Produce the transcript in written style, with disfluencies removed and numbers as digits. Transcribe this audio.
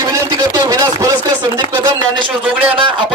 विनंती करतो विलास फलसकर, संदीप कदम, ज्ञानेश्वर जोगडे यांना आपण.